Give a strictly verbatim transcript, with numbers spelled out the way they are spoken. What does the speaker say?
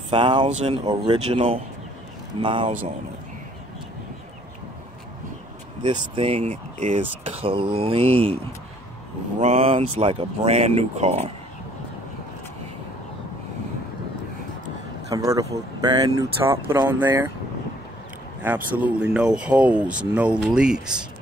Thousand original miles on it. This thing is clean. Runs like a brand new car. Convertible, brand new top put on there. Absolutely no holes, no leaks.